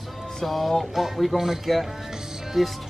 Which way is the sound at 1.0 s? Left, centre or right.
Centre.